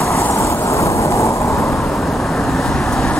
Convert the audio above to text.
(no speech)